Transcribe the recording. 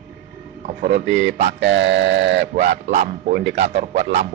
Overall dipakai buat lampu indikator, buat lampu.